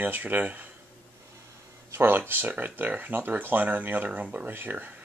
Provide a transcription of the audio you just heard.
Yesterday. That's where I like to sit, right there. Not the recliner in the other room, but right here.